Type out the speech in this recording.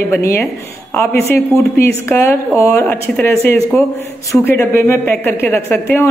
बनी है। आप इसे कूट पीस कर और अच्छी तरह से इसको सूखे डब्बे में पैक करके रख सकते हैं।